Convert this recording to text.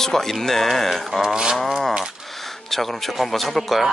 수가 있네. 아, 자, 그럼 제 거 한번 사볼까요?